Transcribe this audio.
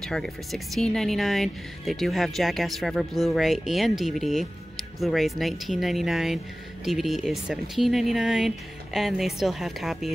Target for $16.99. They do have Jackass Forever Blu-ray and DVD. Blu-ray is $19.99, DVD is $17.99, and they still have copies.